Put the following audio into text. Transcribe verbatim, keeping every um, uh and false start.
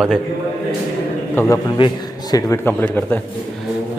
तो अभी अपन भी seat wheat complete करते हैं।